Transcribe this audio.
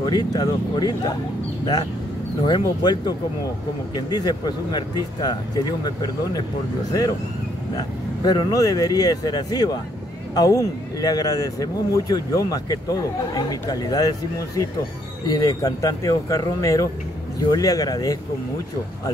Coritas, dos coritas, ¿verdad? Nos hemos vuelto como quien dice, pues un artista, que Dios me perdone, por diosero, ¿verdad? Pero no debería de ser así, va. Aún le agradecemos mucho, yo más que todo, en mi calidad de Simoncito y de cantante Oscar Romero, yo le agradezco mucho al